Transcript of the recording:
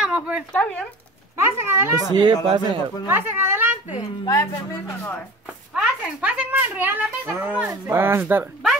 Vamos, pues. Está bien. Pasen adelante. Pues sí, pasen. Pasen adelante. Vaya, permiso, no. Pasen, pasen, man, a la mesa, acomódense. Vayan a sentar.